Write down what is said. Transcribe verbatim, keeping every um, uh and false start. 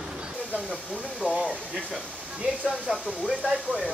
장면 보는 거 리액션. 리액션 샷 좀 오래 딸 거예요.